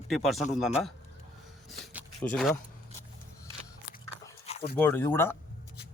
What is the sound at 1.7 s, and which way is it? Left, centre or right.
Speech, centre.